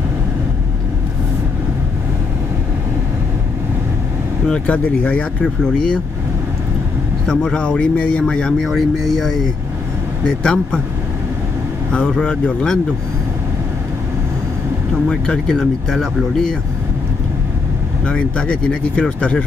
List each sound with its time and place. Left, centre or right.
4.5 s speech: centre
7.2 s speech: centre
8.6 s speech: centre
11.9 s speech: centre
15.0 s speech: centre
18.0 s speech: centre